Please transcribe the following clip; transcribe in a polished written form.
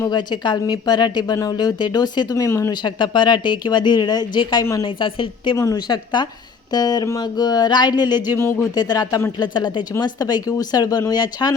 मुगाचे काल मी पराठे बनवले होते. डोसे तुम्ही म्हणू शकता, पराठे किंवा धिरडं जे काही म्हणायचं असेल ते म्हणू शकता. तर मग राहिलेले जे मूग होते, तर आता म्हटलं चला त्याची मस्तपैकी उसळ बनवूया छान.